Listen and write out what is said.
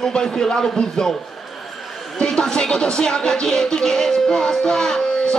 Não vai ser lá no busão. 30 segundos, CH, direito de resposta.